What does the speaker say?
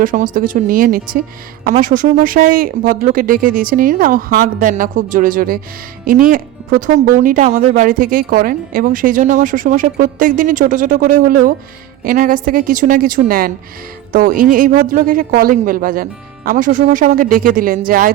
সমস্ত কিছু নিয়ে নিচ্ছি। আমার শ্বশুরমশাই ভদ্রলোককে ডেকে দিয়েছেন, ইনি না হাঁক দেন না খুব জোরে জোরে। ইনি প্রথম বৌনিটা আমাদের বাড়ি থেকেই করেন এবং সেই জন্য আমার শ্বশুরমশাই প্রত্যেক দিনই ছোটো ছোটো করে হলেও এনার কাছ থেকে কিছু না কিছু নেন। তো ইনি এই ভদ্রলোক এসে কলিং বেল বাজান। আমার শ্বশুরমশাই আমাকে ডেকে দিলেন যে আয়।